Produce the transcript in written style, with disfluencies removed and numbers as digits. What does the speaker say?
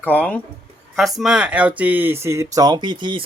ของ Plasma LG 42 PT.